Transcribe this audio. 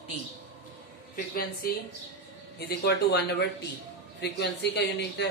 T. Frequency is equal to 1 over T. Frequency का unit है।